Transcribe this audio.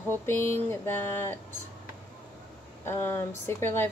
Hoping that Secretlife